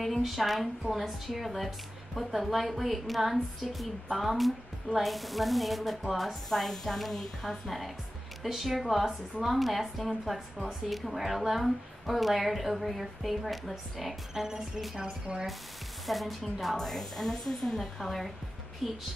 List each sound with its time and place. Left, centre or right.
0.0 s speech: centre
14.3 s music: centre
15.0 s speech: centre
16.1 s a woman's voice: centre